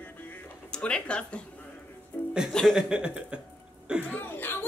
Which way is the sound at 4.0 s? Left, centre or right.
Left.